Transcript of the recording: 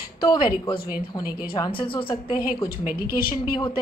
तो varicose vein होने के चांसेस हो सकते हैं। कुछ मेडिकेशन भी होते